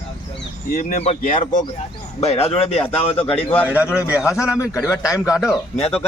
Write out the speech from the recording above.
એમને પણ ઘેર કોક બૈરા જોડે બેહતા હોય તો ઘડીક વાર. બૈરા જોડે બેહા છે ને, અમે ઘણી વાર ટાઈમ કાઢો. મેં તો.